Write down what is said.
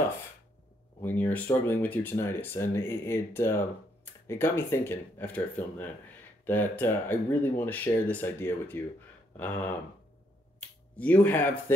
Tough when you're struggling with your tinnitus, and it got me thinking after I filmed that I really want to share this idea with you. You have